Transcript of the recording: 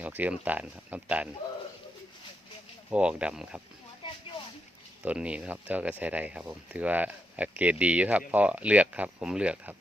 ออกสีน้ำตาลครับน้ำตาล ออกดำครับ ต้นนี้นะครับเจ้าก็ใช้ได้ครับผมถือว่าเกรดดีอยู่ครับเพราะเลือกครับผมเลือกครับ